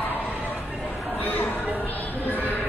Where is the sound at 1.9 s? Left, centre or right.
Left.